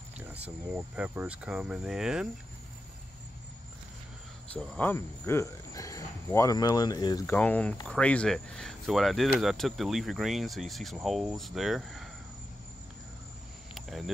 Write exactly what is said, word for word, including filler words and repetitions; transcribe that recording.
Got some more peppers coming in. So I'm good. Watermelon is gone crazy. So what I did is I took the leafy greens, so you see some holes there. And